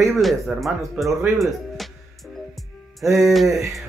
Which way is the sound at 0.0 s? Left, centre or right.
Centre.